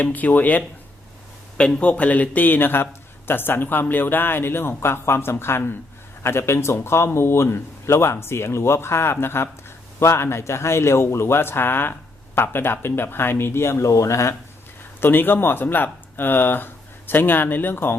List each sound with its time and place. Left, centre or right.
0.0 s speech: left
1.5 s a man's voice: centre; by 14.3 s left
15.0 s a man's voice: left